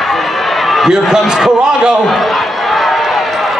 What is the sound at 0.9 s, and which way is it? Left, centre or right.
A man's voice, centre.